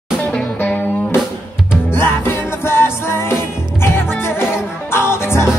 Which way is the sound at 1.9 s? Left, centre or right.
Left.